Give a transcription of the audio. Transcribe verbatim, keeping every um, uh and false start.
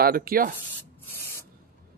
Aqui, ó.